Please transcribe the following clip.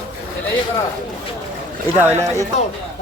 এটা হইলে।